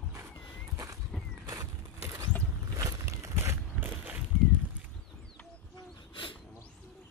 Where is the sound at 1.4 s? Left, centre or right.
Right.